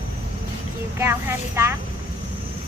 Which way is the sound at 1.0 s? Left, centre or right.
Centre.